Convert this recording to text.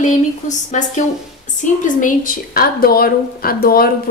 Polêmicos, mas que eu simplesmente adoro, adoro.